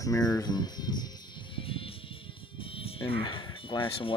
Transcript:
Mirrors and glass and